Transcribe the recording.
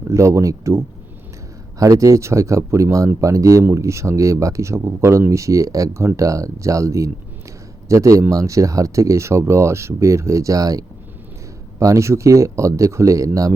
লবণ একটু। হাঁড়িতে 6 কাপ পরিমাণ পানি দিয়ে মুরগির সঙ্গে বাকি সব উপকরণ মিশিয়ে 1 ঘন্টা জাল দিন, যাতে মাংসের হাড় থেকে সব রস বের হয়ে যায়। পানি শুকিয়ে অর্ধেক হলে নামিয়ে।